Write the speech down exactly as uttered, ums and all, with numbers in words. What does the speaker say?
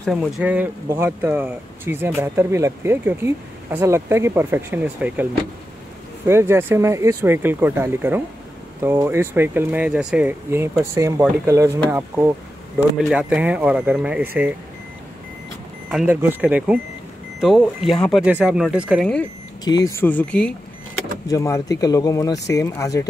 से मुझे बहुत चीज़ें बेहतर भी लगती है, क्योंकि ऐसा लगता है कि परफेक्शन इस व्हीकल में। फिर जैसे मैं इस व्हीकल को टैली करूं तो इस व्हीकल में जैसे यहीं पर same body colours में आपको डोर मिल जाते हैं। और अगर मैं इसे अंदर घुस के देखूं तो यहाँ पर जैसे आप नोटिस करेंगे कि सुजुकी जो मारुति का लोगो mono same as it.